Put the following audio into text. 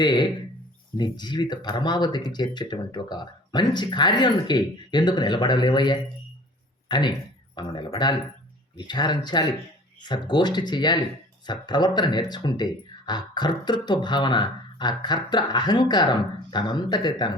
నీ జీవిత పరమావధికి చేర్చేటువంటి ఒక మంచి కార్యానికి ఎందుకు నిలబడలేవయ్యా అని మనం నిలబడాలి, విచారించాలి, సద్గోష్ఠి చేయాలి. సత్ప్రవర్తన నేర్చుకుంటే ఆ కర్తృత్వ భావన, ఆ కర్త అహంకారం తనంతటి తాను.